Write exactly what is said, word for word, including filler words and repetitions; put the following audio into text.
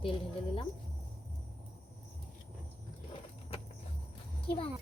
তেল ঢেলে দিলাম। কি বানা?